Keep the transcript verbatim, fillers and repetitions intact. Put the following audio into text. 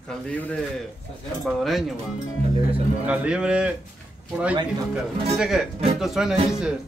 Calibre salvadoreño, man. Calibre salvadoreño. Calibre por ahí. Así de que esto suena y dice.